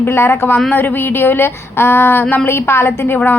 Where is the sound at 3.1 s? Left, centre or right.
Left.